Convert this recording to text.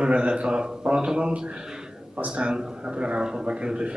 Szenvedett a Balatonon, aztán hát olyan állapotba került, hogy